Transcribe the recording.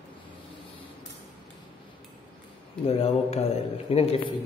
De la boca del... Miren qué